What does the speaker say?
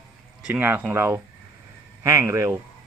ชิ้นงานของเรา แห้งเร็ว